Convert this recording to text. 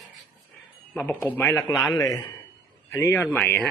มาประกบไม้หลักล้านเลย อันนี้ยอดใหม่ฮะ